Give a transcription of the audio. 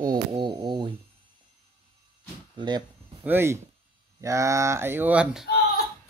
โอ้ โอ้ โอ้ย เล็บ เฮ้ย อย่า ไอ้อ้วน